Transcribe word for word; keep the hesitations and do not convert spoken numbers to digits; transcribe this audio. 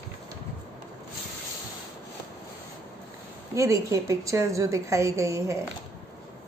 ये देखिए पिक्चर जो दिखाई गई है।